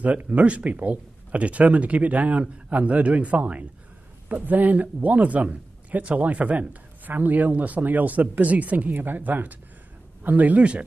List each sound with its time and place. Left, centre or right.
0.0 s a man's voice: right